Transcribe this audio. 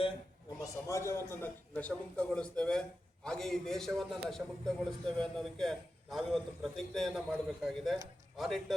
ನಮ್ಮ ಸಮಾಜವನ್ನು ನಶಮುಕ್ತಗೊಳಿಸ್ತೇವೆ, ಹಾಗೆ ಈ ದೇಶವನ್ನು ನಶಮುಕ್ತಗೊಳಿಸ್ತೇವೆ ಅನ್ನೋದಕ್ಕೆ ನಾವಿವತ್ತು ಪ್ರತಿಜ್ಞೆಯನ್ನು ಮಾಡಬೇಕಾಗಿದೆ. ಆ ನಿಟ್ಟಿನಲ್ಲಿ.